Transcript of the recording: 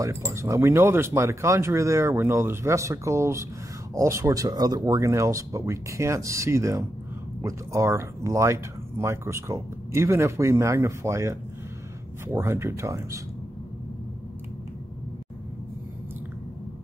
Cytoplasm. Now we know there's mitochondria there, we know there's vesicles, all sorts of other organelles, but we can't see them with our light microscope, even if we magnify it 400 times.